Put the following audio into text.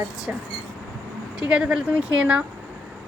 আচ্ছা ঠিক আছে, তাহলে তুমি খেয়ে নাও।